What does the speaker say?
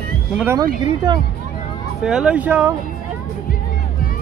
Muhammad Ahmad, Greta. Say hello, Isha.